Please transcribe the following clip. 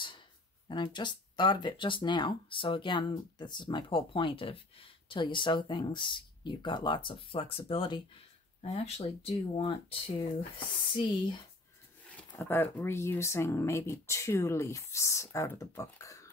And I've just thought of it just now. So again, this is my whole point of till you sew things, you've got lots of flexibility. I actually do want to see about reusing maybe two leaves out of the book.